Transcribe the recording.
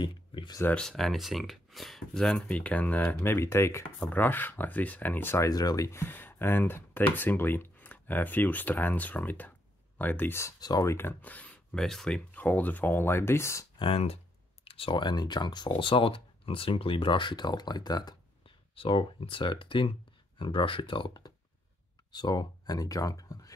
If there's anything. Then we can maybe take a brush like this, any size really, and take simply a few strands from it like this. So we can basically hold the phone like this, and so any junk falls out, and simply brush it out like that. So insert it in and brush it out. So any junk.